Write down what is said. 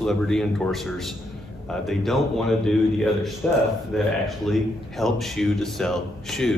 Celebrity endorsers. They don't want to do the other stuff that actually helps you to sell shoes.